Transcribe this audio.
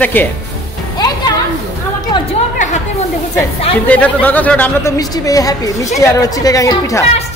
কে? এটা আমাকে জোর করে হাতের মধ্যে বসে, কিন্তু এটা তো দরকার ছিল না, আমরা তো মিষ্টি পেয়ে হ্যাপি, মিষ্টি আর চিটাগাংয়ের পিঠা।